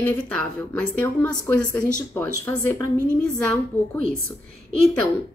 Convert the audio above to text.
Inevitável, mas tem algumas coisas que a gente pode fazer para minimizar um pouco isso. Então,